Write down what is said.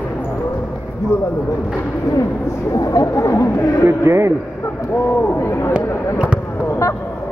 You look like Lil Wayne. Good game. Whoa.